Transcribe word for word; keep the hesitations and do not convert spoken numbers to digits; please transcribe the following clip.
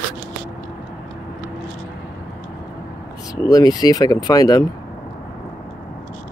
So let me see if I can find them.